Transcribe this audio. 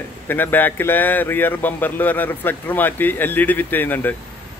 പിന്നെ ബാക്കിലെ റിയർ ബമ്പറിൽ വരുന്ന റിഫ്ലക്ടർ മാറ്റി LED fit ചെയ്യുന്നുണ്ട്.